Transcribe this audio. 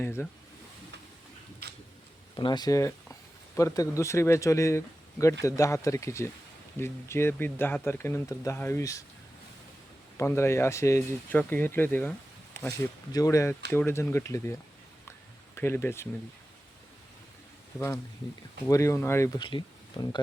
ह्याचं. पण असे प्रत्येक दुसरी बॅचवाले गटते 10 तारखेचे, जे जे बी 10 तारखेनंतर 10, 20, 15 असे जे चौकी घेतले होते का, असे जेवढे आहेत तेवढे जण गटले ते फेल बॅचमध्ये. हे बघा ना, ही वर येऊन आळी बसली पण काय.